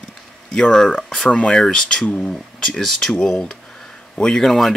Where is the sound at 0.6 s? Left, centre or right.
Centre.